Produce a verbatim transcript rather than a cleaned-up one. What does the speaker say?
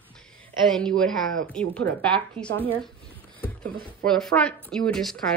And then you would have, you would put a back piece on here. So for the front, you would just kind